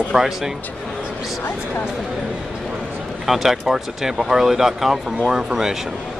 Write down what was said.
Pricing. Contact parts@tampaharley.com for more information.